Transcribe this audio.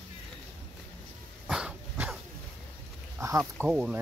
I have cold, man.